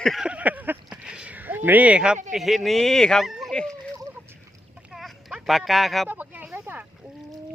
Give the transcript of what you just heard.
นี่ครับนี่ครับ ปากกาครับ ตัวบักใหญ่เลยจ้ะ